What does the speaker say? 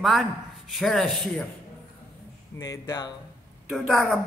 של השיר. נהדר. תודה רבה.